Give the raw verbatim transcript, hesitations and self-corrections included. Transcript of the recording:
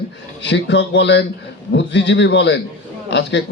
শিক্ষক বলেন, বুদ্ধিজীবী বলেন, আজকে।